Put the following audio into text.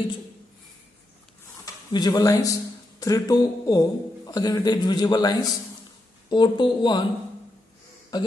Visible lines. 3 to O, again it is visible lines. O to 1.